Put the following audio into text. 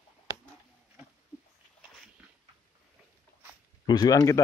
Blusukan kita.